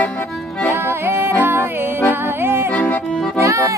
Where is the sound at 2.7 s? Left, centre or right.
Left.